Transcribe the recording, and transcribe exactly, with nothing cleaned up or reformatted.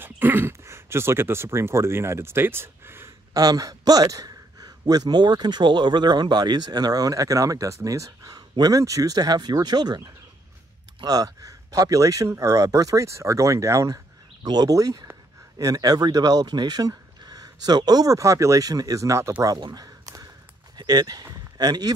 Just look at the Supreme Court of the United States. Um, but with more control over their own bodies and their own economic destinies, women choose to have fewer children. Uh, population or uh, birth rates are going down globally in every developed nation. So overpopulation is not the problem. It, and even